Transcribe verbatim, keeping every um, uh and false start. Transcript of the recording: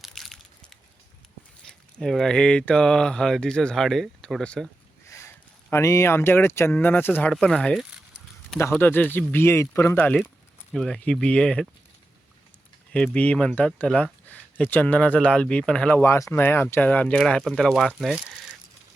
हे बघा, हे इथं हळदीचं झाड आहे थोडंसं आणि आमच्याकडे चंदनाचं झाड पण आहे. दाखवतो, त्याची बिया इथपर्यंत आलीत. हे बघा, ही बिये आहेत. हे बी म्हणतात त्याला. हे चंदनाचं लाल बी, पण ह्याला वास नाही. आमच्या आमच्याकडे आहे, पण त्याला वास नाही.